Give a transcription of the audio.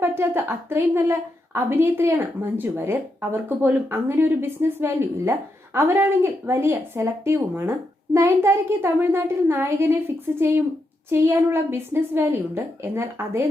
പറ്റാത്ത അത്രയും നല്ല അഭിനേത്രിയാണ് മഞ്ജു വാര്യർ. അവർക്ക് പോലും അങ്ങനെ ഒരു ബിസിനസ് വാല്യൂ ഇല്ല. അവരാണെങ്കിൽ വലിയ സെലക്റ്റീവുമാണ്. നയൻതാരയ്ക്ക് തമിഴ്നാട്ടിൽ നായകനെ ഫിക്സ് ചെയ്യാനുള്ള ബിസിനസ് വാല്യൂ ഉണ്ട്. എന്നാൽ അതേ